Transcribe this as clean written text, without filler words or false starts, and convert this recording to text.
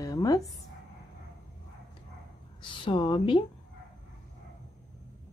Sobe.